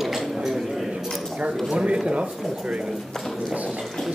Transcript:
The one we ate in Austin was very good.